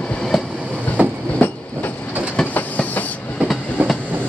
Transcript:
(no speech)